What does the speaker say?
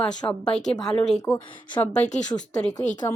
আর সবাইকে ভালো রেখো, সবাইকে সুস্থ রেখো, এই।